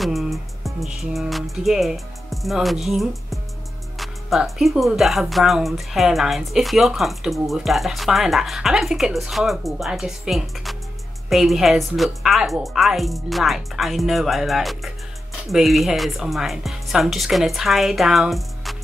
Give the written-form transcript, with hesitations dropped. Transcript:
Do you get it? Not a jean. But people that have round hairlines, if you're comfortable with that, that's fine. Like, I don't think it looks horrible, but I just think baby hairs look, I know I like baby hairs on mine. So I'm just gonna tie it down.